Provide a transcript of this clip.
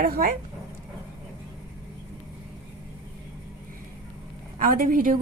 হয়। আমাদের ভিডিও।